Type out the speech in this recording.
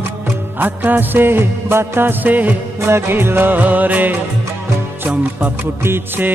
আকাশে বাতাসে লাগিল রে, চম্পা ফুটিছে।